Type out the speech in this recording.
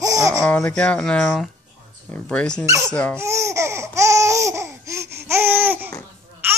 Uh-oh, look out now. You're bracing yourself.